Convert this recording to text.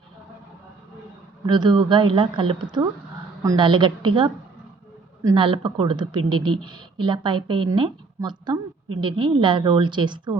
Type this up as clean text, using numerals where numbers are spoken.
మృదువుగా ఇలా కలుపుతూ ఉండాలి, గట్టిగా నలపకూడదు పిండిని. ఇలా పై పైనే మొత్తం పిండిని ఇలా రోల్ చేస్తూ.